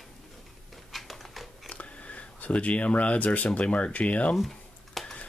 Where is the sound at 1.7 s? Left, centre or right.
Left.